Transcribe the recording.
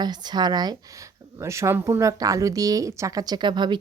ছাড়াই সম্পূর্ণ একটা আলু দিয়ে চাকা চাকাভাবে।